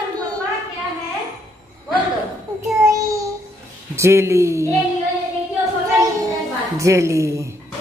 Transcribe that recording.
क्या है बोल दो। Jelly. Jelly.